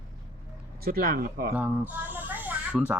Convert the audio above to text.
ชุดล่างนะพ่อ ล่าง03